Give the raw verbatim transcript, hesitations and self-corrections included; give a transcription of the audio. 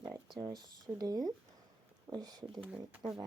Давайте ось сюди. Ось сюди наверх.